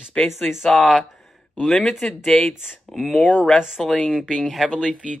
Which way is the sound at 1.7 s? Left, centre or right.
Centre.